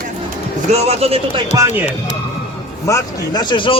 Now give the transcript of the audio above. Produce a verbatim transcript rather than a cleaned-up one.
Zgromadzone tutaj panie, matki, nasze żony.